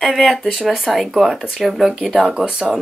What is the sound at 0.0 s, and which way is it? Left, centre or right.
Speech, centre.